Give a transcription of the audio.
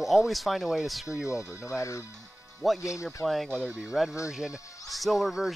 Will always find a way to screw you over, no matter what game you're playing, whether it be red version, silver version.